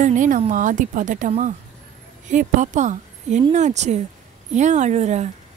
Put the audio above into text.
உடனே நம்ம ஆதி பதட்டமா, ஏ பாப்பா என்னாச்சு, ஏன் அழுற?